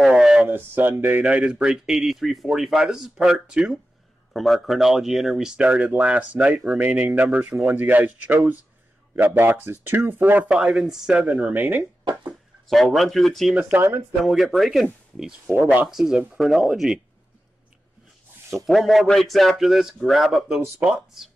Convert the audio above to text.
On this Sunday night is break 8345. This is part two from our Chronology inner we started last night. Remaining numbers from the ones you guys chose. We got boxes 2, 4, 5, and 7 remaining. So I'll run through the team assignments, then we'll get breaking these four boxes of Chronology. So four more breaks after this. Grab up those spots.